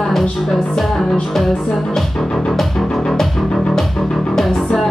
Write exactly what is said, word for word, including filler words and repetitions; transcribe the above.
Passage, passage, passage.